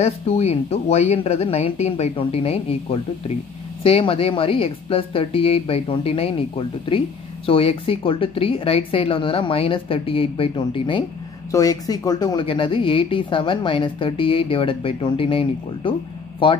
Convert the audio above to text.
Plus 2 into ஒய்ன்றது 19 by 29 equal to 3. Same அதே மாதிரி x plus 38 by 29 equal to 3. So x equal to 3 right சைடில் வந்ததுன்னா minus 38 by 29. So x equal to உங்களுக்கு என்னது? 87 minus 38 divided by 29 equal to.